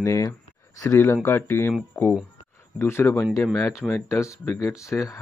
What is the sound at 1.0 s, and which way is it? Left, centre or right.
Speech, left.